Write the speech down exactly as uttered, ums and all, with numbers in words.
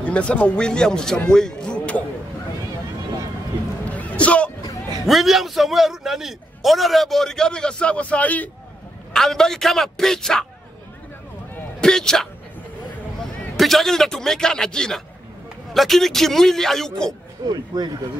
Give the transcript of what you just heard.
Nimesema William Samoei Ruto. So William Samoei Ruto nani? Honorable Rigathi Gachagua saa hii amebaki kama picha. Picha. Picha yake inatumika na jina, lakini kimwili hayuko.